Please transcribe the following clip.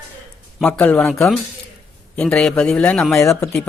மக்கள் வணக்கம். இன்றைய பதிவில் நம்ம எதை பற்றி